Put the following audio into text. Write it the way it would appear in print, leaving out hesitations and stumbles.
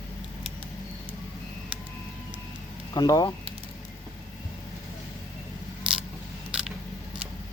കണ്ടോ?